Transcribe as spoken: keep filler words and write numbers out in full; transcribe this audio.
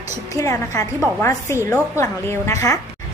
คลิปที่แล้วนะคะที่บอกว่า สี่โรคหลังเร็วนะคะ